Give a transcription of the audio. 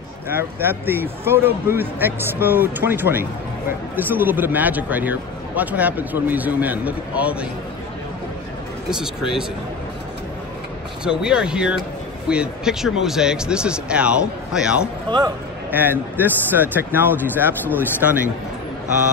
At the Photobooth Expo 2020. This is a little bit of magic right here. Watch what happens when we zoom in. Look at all the... This is crazy. So we are here with Picture Mosaics. This is Al. Hi, Al. Hello. And this technology is absolutely stunning.